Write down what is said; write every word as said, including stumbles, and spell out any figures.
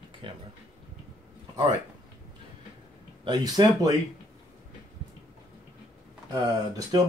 Camera. All right. Now you simply uh, distilled